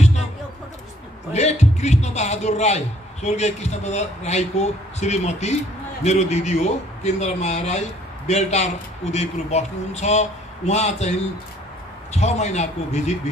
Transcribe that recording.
Late Krishna Bahadur Rai, स्वर्गीय कृष्ण बहादुर राईको श्रीमती मेरो दिदी हो, केन्द्रमाया राई, बेलटार उदयपुर बस्नुहुन्छ। उहाँ चाहिँ 6 महिनाको भिजिट।